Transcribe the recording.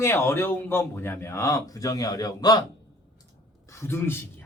어려운 건 뭐냐면, 부정에 어려운 건 부등식이야.